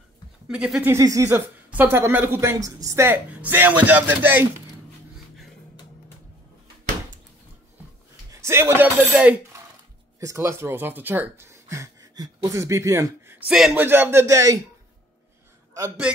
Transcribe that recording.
Let me get 15 cc's of some type of medical things stat. Sandwich of the day. Sandwich of the day. His cholesterol's off the chart. What's his BPM? Sandwich of the day. A big